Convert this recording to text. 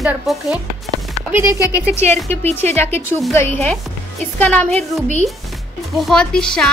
डरपोक है। अभी देखिए कैसे चेयर के पीछे जाके छुप गई है। इसका नाम है रूबी। बहुत ही शांत।